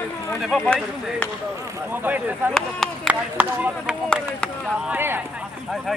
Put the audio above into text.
Undeva pe aici, unde e? Băieți, ăsta nu dă, care se dau ăla pentru competiție. Hai, hai.